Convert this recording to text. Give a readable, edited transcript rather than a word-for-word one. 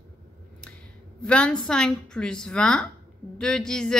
25 plus 20, 2 dizaines.